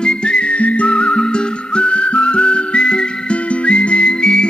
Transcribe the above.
(no speech)